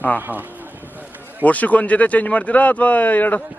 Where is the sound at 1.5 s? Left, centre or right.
Left.